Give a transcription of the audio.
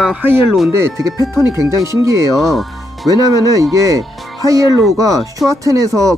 하이옐로우인데 되게 패턴이 굉장히 신기해요. 왜냐면은 이게 하이옐로우가 슈아텐에서